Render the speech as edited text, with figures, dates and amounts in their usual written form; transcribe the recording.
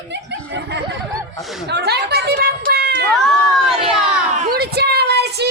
गणपती बाप्पा पुढच्या वर्षी.